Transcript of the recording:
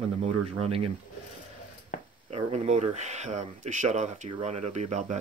When the motor's running, and or when the motor is shut off after you run it, it'll be about that